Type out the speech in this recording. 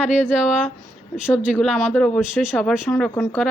হারিয়ে যাওয়া সবজিগুলো আমাদের অবশ্যই সবার সংরক্ষণ করা।